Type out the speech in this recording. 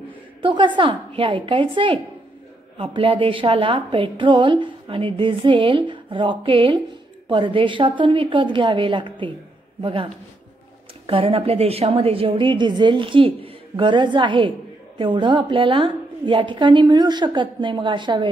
तो कसा, हे ऐकायचंय? आपल्या देशाला पेट्रोल आणि डिझेल रॉकेल परदेशातून विकत घ्यावे लागते. बघा, कारण आपल्या देशामध्ये जेवढी डिझेलची गरज आहे तेवढं आपल्याला या ठिकाणी मिळू शकत नाही. मग अशा वेळेला.